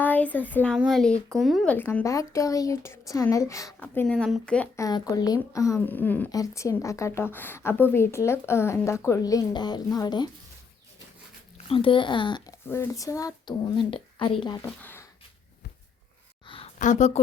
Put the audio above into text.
Guys, അസ്സലാമു അലൈക്കും. Welcome back to our YouTube channel. അപ്പോൾ ഇന്ന് നമുക്ക് കൊള്ളിയും ഇറച്ചി ഉണ്ടാക്കാം കേട്ടോ. അപ്പോൾ വീട്ടിൽ എന്താ കൊള്ളി ഉണ്ടായിരുന്നു അവിടെ, അത് മേടിച്ചതാ തോന്നുന്നുണ്ട്, അറിയില്ല കേട്ടോ. അപ്പോൾ.